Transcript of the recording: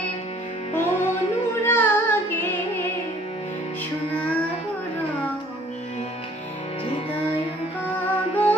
অনুরাগে সোনার রঙে হৃদয়।